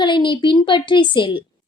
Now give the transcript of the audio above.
நீ பின்பற்றி செல்.